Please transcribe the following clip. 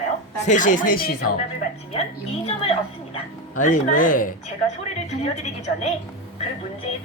셋이 셋이서. 정답을 맞히면 2점을 얻습니다. 아니, 왜? 제가 소리를 들려드리기 전에 그 문제의